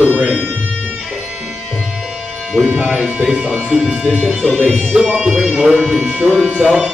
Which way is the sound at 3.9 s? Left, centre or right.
Right.